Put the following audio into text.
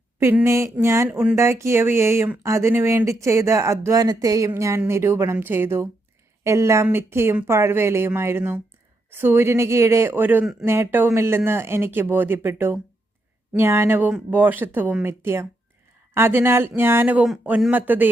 പിന്നെ ഞാൻ ഉണ്ടാക്കിയവയെയും അതിനുവേണ്ടി ചെയ്ത അധ്വാനത്തെയും ഞാൻ നിരൂപണം ചെയ്തു. എല്ലാം മിഥ്യയും പാഴ്വേലയുമായിരുന്നു. സൂര്യന് കീഴെ ഒരു നേട്ടവുമില്ലെന്ന് എനിക്ക് ബോധ്യപ്പെട്ടു. ജ്ഞാനവും ഭോഷത്വവും മിഥ്യ. അതിനാൽ ജ്ഞാനവും ഉന്മത്തതയും.